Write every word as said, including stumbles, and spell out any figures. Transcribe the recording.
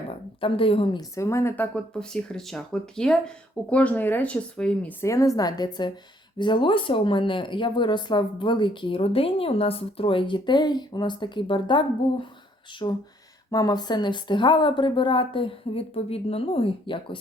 Там, де його місце. У мене так от по всіх речах. От є у кожної речі своє місце. Я не знаю, де це взялося у мене. Я виросла в великій родині, у нас троє дітей, у нас такий бардак був, що мама все не встигала прибирати, відповідно, ну і якось.